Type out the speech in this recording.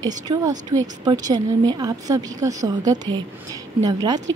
Astro vastu expert channel में आप सभी का स्वागत है। नवरात्रि।